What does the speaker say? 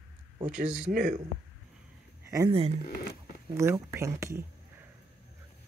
which is new. And then little Pinky.